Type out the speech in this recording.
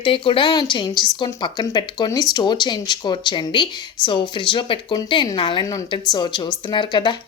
అయితే కూడా చేయించేసుకొని పక్కన పెట్టుకొని స్టోర్ చేయించుకోవచ్చండి. సో ఫ్రిడ్జ్లో పెట్టుకుంటే ఎన్నాళ్ళైనా ఉంటుంది. సో చూస్తున్నారు కదా.